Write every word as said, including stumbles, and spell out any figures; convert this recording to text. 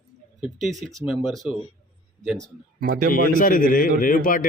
Fifty six members gents ఉన్నారు. మద్యం. ఏం సార్ ఇది రే- రేవ్ పార్టీ?